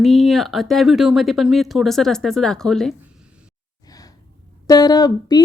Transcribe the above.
आणि त्या व्हिडिओमध्ये पण मी थोडंसं रस्त्याचं दाखवलं आहे. तर.